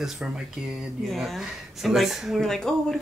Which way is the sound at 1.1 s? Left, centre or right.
Centre.